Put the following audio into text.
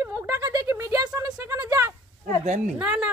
মুখ ঢাকা দেখি মিডিয়ার সামনে সেখানে যায়। দেননি? না না।